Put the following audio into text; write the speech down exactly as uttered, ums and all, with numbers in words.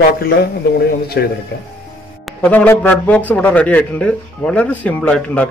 ബാക്കിയുള്ള ഇതും കൂടി ഒന്ന് ചെയ്തെടുക്കാം. അപ്പോൾ നമ്മളെ ബ്രെഡ് ബോക്സ് ഇവിടെ റെഡി ആയിട്ടുണ്ട്. വളരെ സിമ്പിളായിട്ട് ഉണ്ടാക്കി.